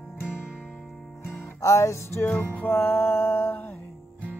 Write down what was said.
I still cry.